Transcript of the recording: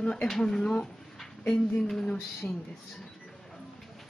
の絵本のエンディングのシーンです。